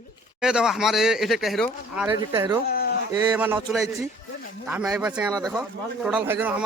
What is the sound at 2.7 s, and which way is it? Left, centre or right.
Speech, left.